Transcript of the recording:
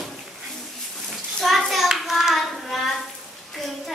Toată vara când.